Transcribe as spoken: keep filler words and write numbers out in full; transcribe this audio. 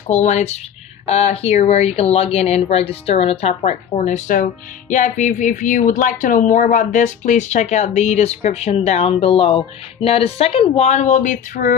Cool one. It's uh, here where you can log in and register on the top right corner. So yeah, if you, if you would like to know more about this, please check out the description down below. Now the second one will be through